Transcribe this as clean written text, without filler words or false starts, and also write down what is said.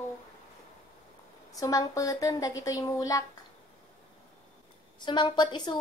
Sumangpeten dagitoy mulak. Sumangpet isu.